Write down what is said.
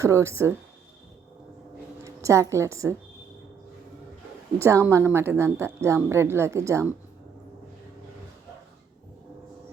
Fruits, chocolates, jam అన్నమాట. ఇదంతా jam, బ్రెడ్లోకి jam.